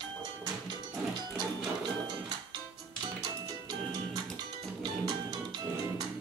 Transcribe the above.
(no speech)